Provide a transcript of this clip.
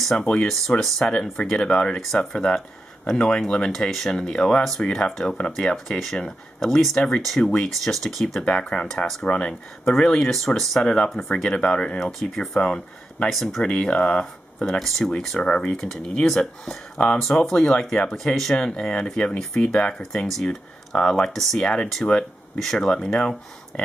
Simple, you just sort of set it and forget about it, except for that annoying limitation in the OS where you'd have to open up the application at least every 2 weeks just to keep the background task running. But really, you just sort of set it up and forget about it, and it'll keep your phone nice and pretty for the next 2 weeks or however you continue to use it. So hopefully you like the application, and if you have any feedback or things you'd like to see added to it, be sure to let me know.